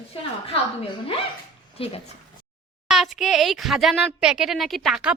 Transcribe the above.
শোনা মা, খাও তুমি এখন, হ্যাঁ ঠিক আছে। আজকে এই খাজানার প্যাকেটে নাকি টাকা।